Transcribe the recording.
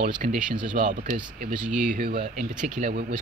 Bowlers' conditions as well, because it was you who in particular was